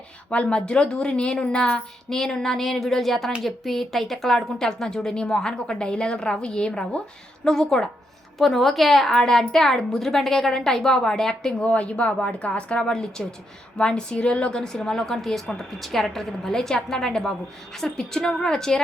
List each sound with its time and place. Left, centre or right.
0.3 s a woman's voice: left
11.6 s speech: left